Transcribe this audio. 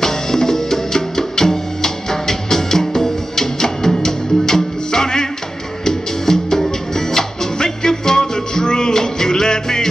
Sonny, thank you for the truth you let me.